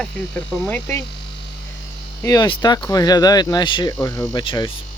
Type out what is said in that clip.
Фільтр помитий. І ось так виглядають наші. Ой, вибачаюсь.